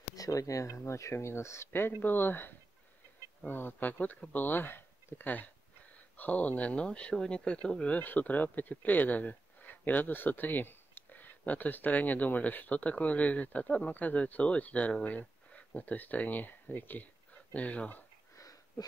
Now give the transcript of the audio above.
Сегодня ночью минус 5 было. Вот, погодка была такая холодная, но сегодня как-то уже с утра потеплее даже. Градуса 3. На той стороне думали, что такое лежит, а там, оказывается, лось здоровый на той стороне реки лежал. Ну,